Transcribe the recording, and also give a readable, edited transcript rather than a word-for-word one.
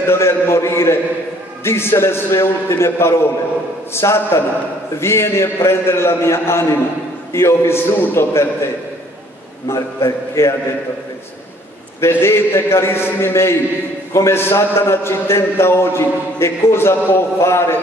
Dover morire, disse le sue ultime parole: Satana, vieni a prendere la mia anima, io ho vissuto per te. Ma perché ha detto questo? Vedete, carissimi miei, come Satana ci tenta oggi e cosa può fare.